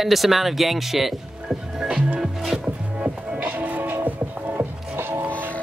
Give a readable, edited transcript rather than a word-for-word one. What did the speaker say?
Tremendous amount of gang shit.